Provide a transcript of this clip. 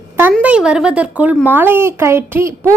தந்தை வருவதற்குள் மாலையை கழற்றி பூ